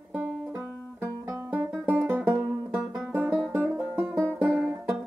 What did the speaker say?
(no speech)